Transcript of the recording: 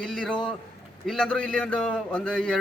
ಇಲ್ಲಂದ್ರೂ ಇಲ್ಲಿ ಒಂದು ಒಂದು.